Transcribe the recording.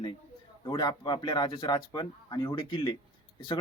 नाही. एवढे आपल्या राजाचं राजपण आणि एवढे किल्ले हे सगळं.